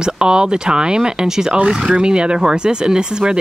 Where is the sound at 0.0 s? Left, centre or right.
Right.